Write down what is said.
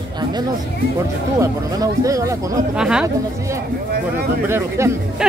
Al menos por YouTube, por lo menos a usted yo la conozco, pero no la conocía por el sombrero que anda.